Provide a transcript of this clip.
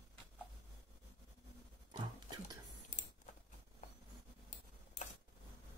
А, тюти.